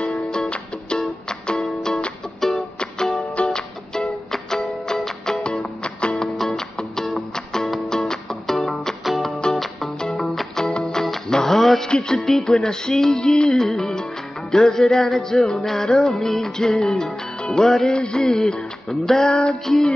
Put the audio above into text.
My heart skips a beat when I see you. Does it on its own, I don't mean to. What is it about you?